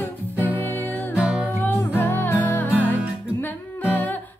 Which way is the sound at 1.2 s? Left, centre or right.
Centre.